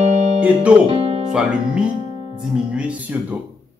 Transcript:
et Do, soit le Mi diminué sur Do.